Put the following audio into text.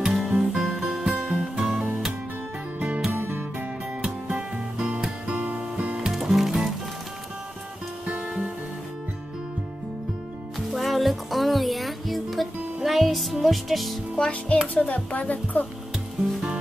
Wow, look ono, yeah. Now you smush the squash in so the butter cook.